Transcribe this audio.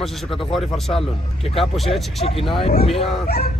Είμαστε στο Κατωχώρι Φαρσάλων και κάπως έτσι ξεκινάει μια